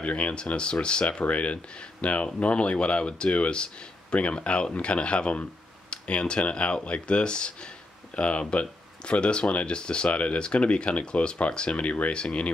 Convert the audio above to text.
Your antennas sort of separated. Now, normally what I would do is bring them out and kind of have them antenna out like this, but for this one I just decided it's going to be kind of close proximity racing anyway.